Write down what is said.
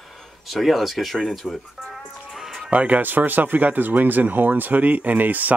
So yeah, let's get straight into it. Alright guys, first off we got this Wings and Horns hoodie in a